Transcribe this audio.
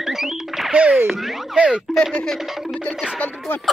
Hei, hei, hei, hei, hei. Ini cerita sekali teman-teman.